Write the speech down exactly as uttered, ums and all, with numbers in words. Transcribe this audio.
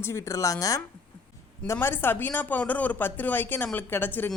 விட்டுறலாங்க. இந்த மாதிரி சபீனா பவுடர் ஒரு பத்து ரூபாய்க்கே நம்மளுக்கு கிடச்சிருங்க.